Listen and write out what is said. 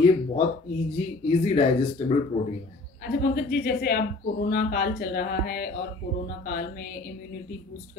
ये बहुत easy digestible protein है। अच्छा पंकज जी, जैसे अब कोरोना काल चल रहा है और कोरोना काल में इम्यूनिटी बूस्ट।